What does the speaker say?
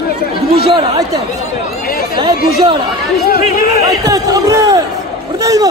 Դու արա, այտենց։ Այ բուժարա։ Այտենց, ապրես։ Բռնե հիմա։